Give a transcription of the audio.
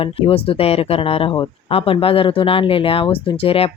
ही वस्तू तयार करणार आहोत. आपण बाजारातून आणलेल्या वस्तूंचे रॅप.